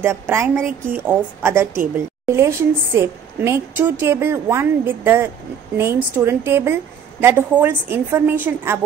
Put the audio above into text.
The primary key of other table. Relationship make two table, one with the name student table that holds information about.